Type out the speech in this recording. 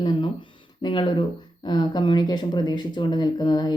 നിന്നും നിങ്ങളൊരു കമ്മ്യൂണിക്കേഷൻ പ്രതീക്ഷിച്ചുകൊണ്ട് നിൽക്കുന്നതായിരിക്കും.